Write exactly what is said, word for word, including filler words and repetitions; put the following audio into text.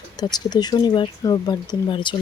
তো আজকে তো শনিবার, রোববার দিন বাড়ি চলে।